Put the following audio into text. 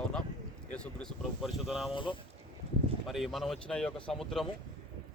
ఉన్నాం యేసుక్రీస్తు ప్రభు పరిశుద్ధ నామంలో. మరి మనం వచ్చిన ఈ యొక్క సముద్రము.